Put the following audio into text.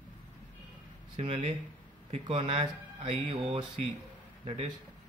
Similarly, Piconash IOC, that is